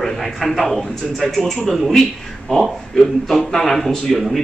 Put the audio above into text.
人来看到我们正在做出的努力哦。当然同时有能力。